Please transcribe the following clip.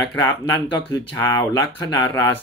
นะครับนั่นก็คือชาวลัคนารา